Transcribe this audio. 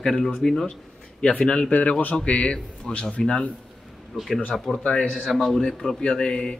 En los vinos, y al final el Pedregoso, que pues al final lo que nos aporta es esa madurez propia de